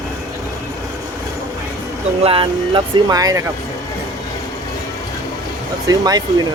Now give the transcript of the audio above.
ตรงลานรับซื้อไม้นะครับ รับซื้อไม้ฟืน